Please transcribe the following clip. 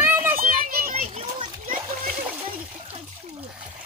Мама, смотри, я тоже хочу.